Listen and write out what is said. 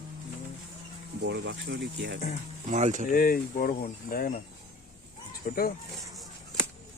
বড় বাক্স হলে কি হবে? মাল ছোট। এই বড় ফোন দেখ না, ছোট।